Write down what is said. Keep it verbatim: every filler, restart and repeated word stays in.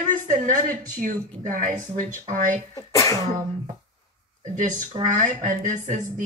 Here is another tube, guys, which I um, describe, and this is the